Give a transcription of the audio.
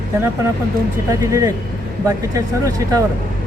त्यांना पण आपण दोन सीटा दिलेल्या आहेत. बाकीच्या सर्व सीटावर.